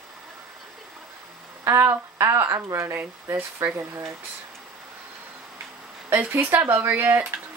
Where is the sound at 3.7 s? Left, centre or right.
Right.